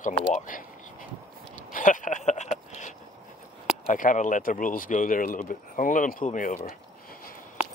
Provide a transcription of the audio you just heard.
On the walk. I kind of let the rules go there a little bit. I don't let them pull me over.